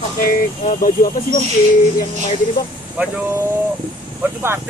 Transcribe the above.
Pakai baju apa sih, Bang, si yang mayat ini, Bang? Baju batik.